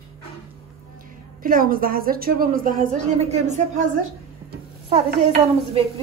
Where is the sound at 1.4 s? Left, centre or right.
Right.